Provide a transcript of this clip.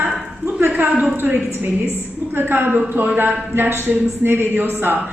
Mutlaka doktora gitmeliyiz. Mutlaka doktordan ilaçlarımız ne veriyorsa,